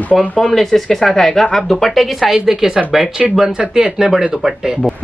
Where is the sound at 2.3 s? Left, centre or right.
Centre.